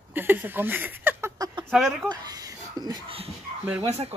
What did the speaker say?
¿Con qué se come? ¿Sabe rico? Vergüenza.